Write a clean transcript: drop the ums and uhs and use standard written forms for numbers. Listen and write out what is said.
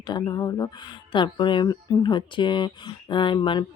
টানা হলো। তারপরে হচ্ছে মানে।